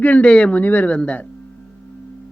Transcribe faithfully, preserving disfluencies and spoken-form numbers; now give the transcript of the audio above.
மார்க்கண்டேய முனிவர் வந்தார்.